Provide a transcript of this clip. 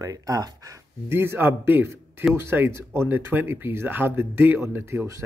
Right, aff. These are both tail sides on the 20p's that have the date on the tail side.